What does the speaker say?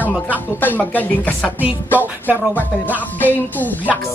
Mag-rap, total magaling ka sa TikTok. Pero ito'y rap game, 2 blocks.